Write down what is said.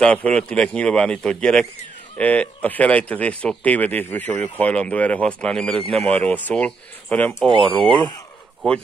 Fölöttinek nyilvánított gyerek. A selejtezés szót tévedésből sem vagyok hajlandó erre használni, mert ez nem arról szól, hanem arról, hogy